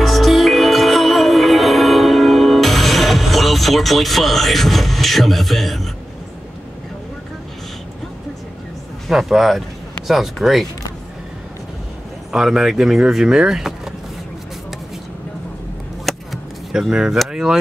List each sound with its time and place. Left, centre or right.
0.0 s music: centre
9.1 s speech: centre
12.3 s speech: centre
16.1 s a sound: centre
16.9 s speech: centre
17.3 s a sound: centre